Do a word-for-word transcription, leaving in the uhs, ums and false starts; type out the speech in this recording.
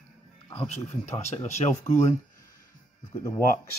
Absolutely fantastic. They're self-cooling. They've got the wax.